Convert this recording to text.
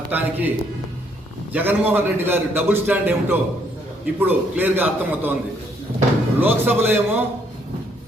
చట్టానికి జగన్మోహన్ రెడ్డి గారి double stand ఏమిటో ఇప్పుడు క్లియర్గా అర్థమవుతోంది. లోక్సభలో ఏమో